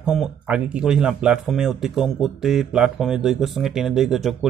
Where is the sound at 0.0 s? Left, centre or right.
Centre.